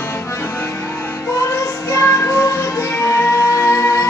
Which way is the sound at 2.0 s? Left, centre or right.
Left.